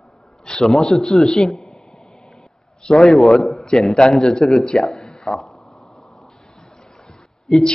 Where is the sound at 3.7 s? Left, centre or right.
Centre.